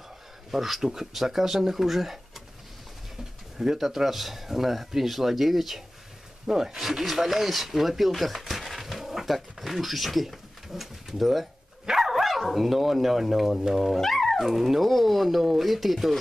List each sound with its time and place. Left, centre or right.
0.5 s speech: centre
3.5 s speech: centre
6.4 s speech: centre
13.9 s speech: centre